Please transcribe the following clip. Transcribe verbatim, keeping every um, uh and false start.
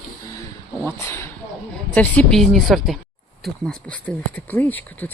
От. Це всі пізні сорти. Тут нас пустили в тепличку, тут.